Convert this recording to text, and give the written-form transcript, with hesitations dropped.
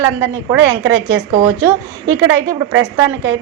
అందరినీ కూడా ఎంకరేజ్ చేసుకోవచ్చు. ఇక్కడైతే ఇప్పుడు ప్రస్తుతానికైతే.